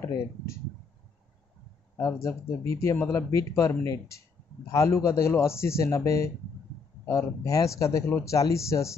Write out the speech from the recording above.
Rate. और जब BPM मतलब बीट पर मिनट। भालू का देख लो 80 से 90 और भैंस का देख लो 40 से 80।